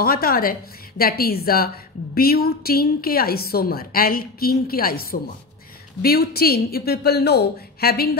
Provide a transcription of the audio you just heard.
बहुत आ रहा है, that is butene के isomer, alkene के isomer. Butene, you people know, having